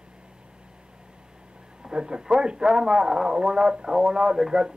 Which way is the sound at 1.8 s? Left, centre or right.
Right.